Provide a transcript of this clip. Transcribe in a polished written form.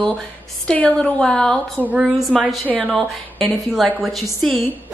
Stay a little while, peruse my channel, and if you like what you see,